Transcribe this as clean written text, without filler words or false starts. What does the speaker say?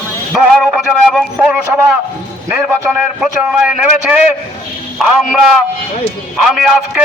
দোহার উপজেলা এবং পৌরসভা নির্বাচনের প্রচারণায় নেমেছে। আমি আজকে।